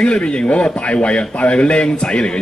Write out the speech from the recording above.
經裏邊形容嗰個大衛啊，大衛係個僆仔嚟嘅。